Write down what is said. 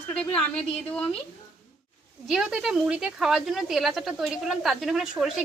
এবারে আমে দিয়ে দেবো আমি। যেহেতু এটা মুড়িতে খাওয়ার জন্য তেল আচারটা তৈরি করলাম, তার জন্য এখানে সর্ষে।